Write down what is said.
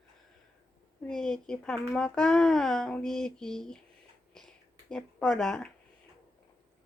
우리 애기 밥 먹어. 우리 애기 예뻐라.